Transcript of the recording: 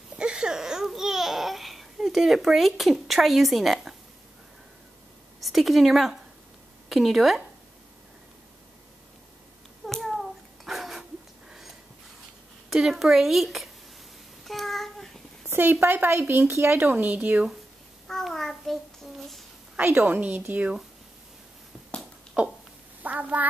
Yeah. Did it break? Try using it. Stick it in your mouth. Can you do it? No. Did it break? Say bye-bye, Binky. I don't need you. Bye-bye, Binky. I don't need you. Oh. Bye-bye.